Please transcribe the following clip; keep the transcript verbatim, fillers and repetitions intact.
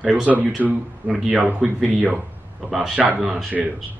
Hey, what's up, YouTube? I want to give y'all a quick video about shotgun shells.